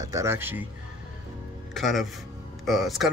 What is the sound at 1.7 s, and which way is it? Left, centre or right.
Speech, centre.